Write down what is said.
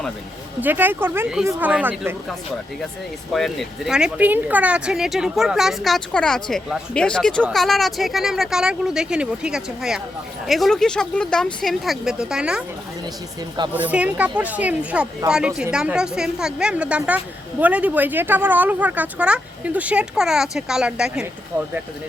বানাবেন। যেটাই করবেন খুবই ভালো লাগবে। উপর কাজ করা, ঠিক আছে, স্কয়ার নেট। মানে প্রিন্ট করা আছে নেটের উপর, প্লাস কাজ করা আছে। বেশ কিছু কালার আছে এখানে, আমরা কালারগুলো দেখে নিব। ঠিক আছে ভাইয়া, এগুলো কি সবগুলোর দাম সেম থাকবে তো, তাই না? জিনিসই সেম কাপড়ের। সেম কাপড়, সেম সব কোয়ালিটি, দামটাও সেম থাকবে। আমরা দামটা বলে দিব। এই যে এটা আবার অল ওভার কাজ করা, কিন্তু শেড করা আছে কালার, দেখেন। একটু ফল একটা জিনিস।